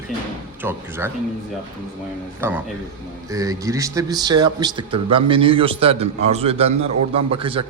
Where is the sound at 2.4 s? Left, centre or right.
Centre.